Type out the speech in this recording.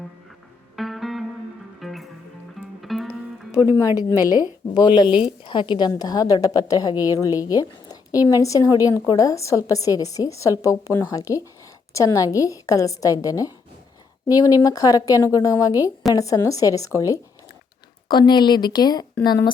ಪುಡಿ ಮಾಡಿದ ಮೇಲೆ ಬೌಲಲ್ಲಿ ಹಾಕಿದಂತಹ ದೊಡ್ಡಪತ್ರೆ ಹಾಗೆ ಈರುಳ್ಳಿಗೆ ಈ ಮೆಣಸಿನ ಹುಡಿಯನ್ನು ಕೂಡ ಸ್ವಲ್ಪ ಸೇರಿಸಿ, ಸ್ವಲ್ಪ ಉಪ್ಪನ್ನು ಹಾಕಿ ಚೆನ್ನಾಗಿ ಕಲಿಸ್ತಾ ಇದ್ದೇನೆ. ನೀವು ನಿಮ್ಮ ಖಾರಕ್ಕೆ ಅನುಗುಣವಾಗಿ ಮೆಣಸನ್ನು ಸೇರಿಸ್ಕೊಳ್ಳಿ. ಕೊನೆಯಲ್ಲಿ ಇದಕ್ಕೆ ನಾನು.